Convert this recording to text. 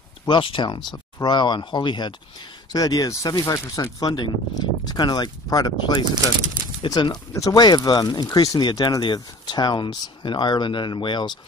Welsh towns of Rhyl and Holyhead. So the idea is 75% funding. It's kind of like pride of place. It's a way of increasing the identity of towns in Ireland and in Wales.